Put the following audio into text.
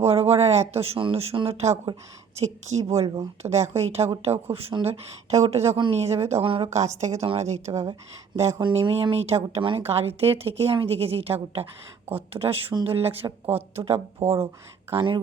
বড় বড় আর এত সুন্দর সুন্দর ঠাকুর যে কি বলবো। তো দেখো এই ঠাকুরটাও খুব সুন্দর। ঠাকুরটা যখন নিয়ে যাবে তখন আরও কাছ থেকে তোমরা দেখতে পাবে। দেখো নেমেই আমি এই ঠাকুরটা, মানে গাড়িতে থেকেই আমি দেখেছি এই ঠাকুরটা কতটা সুন্দর লাগছে আর কতটা বড়। কানের।